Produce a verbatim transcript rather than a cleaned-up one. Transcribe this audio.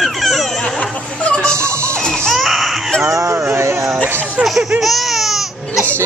All right, Alex.